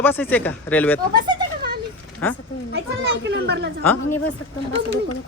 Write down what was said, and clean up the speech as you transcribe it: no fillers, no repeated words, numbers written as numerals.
बसायचंय का रेल्वेत? हा? हा?